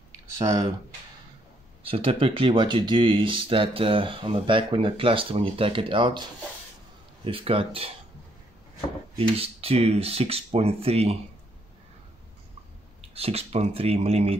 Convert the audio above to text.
So typically what you do is that on the back window cluster, when you take it out, you've got these two 6.3 millimeter.